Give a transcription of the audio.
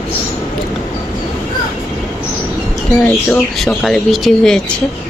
তো এই তো সকালে বৃষ্টি হয়েছে।